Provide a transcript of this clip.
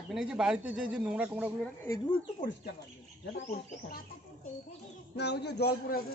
এই যে বাড়িতে যে যে নোংরা টোংরাগুলো রাখে এগুলো একটু পরিষ্কার রাখবেন, যাতে পরিষ্কার থাকে। না, ওই যে জল পড়ে আছে।